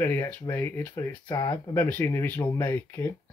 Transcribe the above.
Very X-rated for its time. I remember seeing the original making.